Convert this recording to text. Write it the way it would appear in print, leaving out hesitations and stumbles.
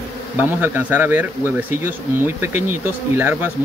Vamos a alcanzar a ver huevecillos muy pequeñitos y larvas.